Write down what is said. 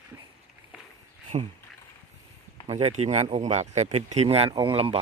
ไม่ใช่ทีมงานองค์บาก แต่เป็นทีมงานองค์ลำบาก